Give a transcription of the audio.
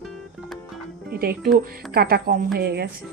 এটা একটু কাটা কম হয়ে গেছে।